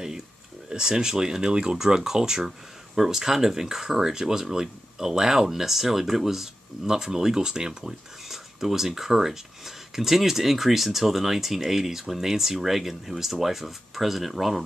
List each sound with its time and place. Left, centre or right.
0.7 s speech: right
1.8 s speech: centre
8.3 s speech: centre